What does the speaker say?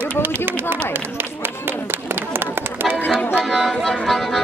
Люба, уйди, узнавай.